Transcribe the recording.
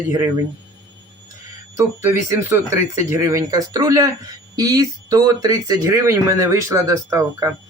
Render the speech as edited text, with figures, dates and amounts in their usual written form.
Гривень. Тобто 830 гривень каструля і 130 гривень в мене вийшла доставка.